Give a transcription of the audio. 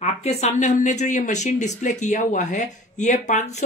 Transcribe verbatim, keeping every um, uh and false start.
आपके सामने हमने जो ये मशीन डिस्प्ले किया हुआ है ये पाँच सौ।